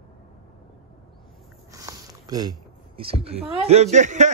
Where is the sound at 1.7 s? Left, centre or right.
Centre.